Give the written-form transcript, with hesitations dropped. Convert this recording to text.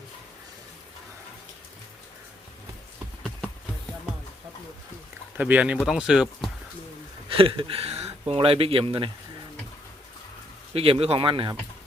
อย่าเมาครับรถ ทะเบียนนี่บ่ต้องสืบ พวงมาลัยบิ๊กเอ็มตัวนี้ บิ๊กเอ็มหรือของมันนะครับ